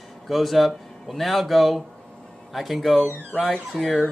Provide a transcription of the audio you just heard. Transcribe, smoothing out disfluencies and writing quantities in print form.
Goes up. Well, now I can go right here.